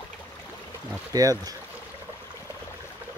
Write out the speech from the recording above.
Na pedra.